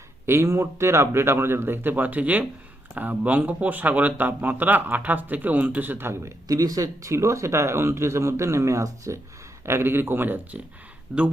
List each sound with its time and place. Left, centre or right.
0.3 s speech: right
6.5 s speech: right
9.6 s speech: right
11.1 s speech: centre